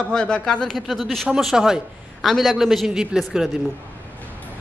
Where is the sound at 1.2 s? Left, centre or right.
Centre.